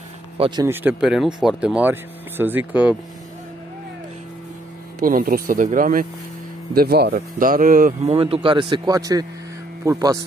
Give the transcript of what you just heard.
Face niște pere nu foarte mari, să zic că până într-o 100 de grame de vară, dar în momentul în care se coace, pulpa.